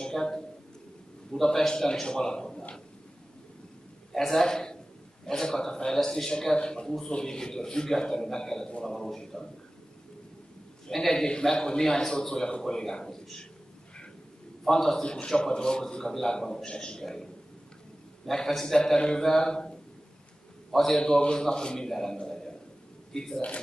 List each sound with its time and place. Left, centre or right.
0.0 s a sound: centre
1.3 s a man's voice: centre
4.1 s a man's voice: centre
10.9 s a man's voice: centre
14.6 s a man's voice: centre
20.7 s a man's voice: centre
21.0 s a man's voice: centre